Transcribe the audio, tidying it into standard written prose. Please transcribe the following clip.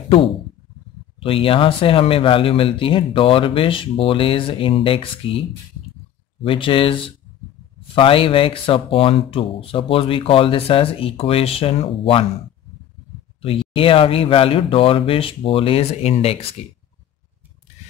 2। तो यहाँ से हमें वैल्यू मिलती है डॉर्बिश बोलेज इंडेक्स की, which is 5x upon 2. Suppose we call this as equation 1. तो ये आ गई वैल्यू डॉर्बिश बोलेज इंडेक्स की।